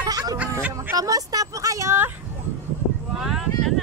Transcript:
Kamusta po kayo? Wow.